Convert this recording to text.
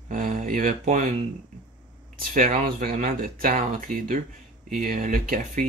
Il n'y avait pas une différence vraiment de temps entre les deux. Et le café